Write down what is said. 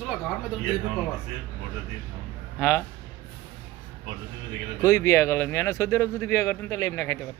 হ্যাঁ, কই বিয়া করলেন? না, সৌদি আরব যদি বিয়া করতেন তাহলে এমনি খাইতে পারতেন।